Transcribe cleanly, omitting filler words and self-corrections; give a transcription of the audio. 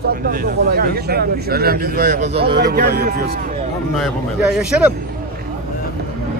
Senden biz var ya pazarda öyle kolay yapıyoruz. Bunlar yapamıyorlar. Ya Yaşarım.